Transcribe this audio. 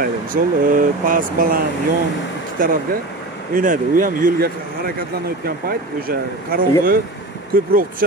Misol, past, baland, yon, ikki tarafga o'ynaydi. U ham yo'lga harakatlanayotgan payt o'sha qorong'i ko'proq tushadi.